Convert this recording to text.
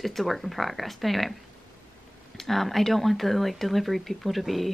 It's a work in progress. But anyway, I don't want the like delivery people to be